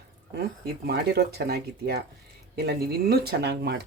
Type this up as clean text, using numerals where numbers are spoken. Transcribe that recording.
ಇದು ಮಾಡಿರೋದು ಚೆನ್ನಾಗಿದೆಯಾ, ಇಲ್ಲ ನೀವು ಇನ್ನೂ ಚೆನ್ನಾಗಿ.